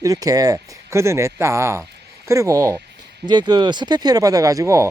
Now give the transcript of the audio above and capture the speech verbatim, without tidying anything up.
이렇게 걷어냈다. 그리고 이제 그 습해 피해를 받아 가지고.